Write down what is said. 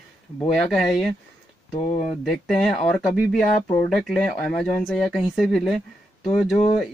बोया का है ये। तो देखते हैं। और कभी भी आप प्रोडक्ट लें अमेज़न से या कहीं से भी लें, तो जो